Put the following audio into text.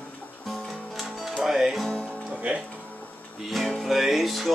Try A. Okay. You play.